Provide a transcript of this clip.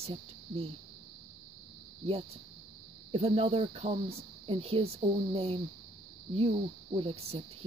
Accept me. Yet, if another comes in his own name, you will accept him.